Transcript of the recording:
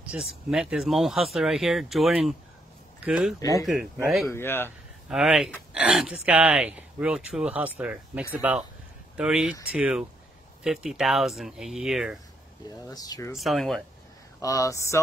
Just met this Hmong hustler right here, Jordan Gu, Monku, right? Monku, yeah. All right, this guy, real true hustler, makes about 30 to 50,000 a year. Yeah, that's true. Selling what?